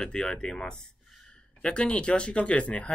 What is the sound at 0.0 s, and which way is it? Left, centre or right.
Speech, centre.